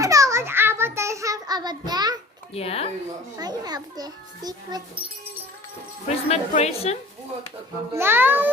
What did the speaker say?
I know what about I have about that. Yeah. I have the secret. Christmas present? No.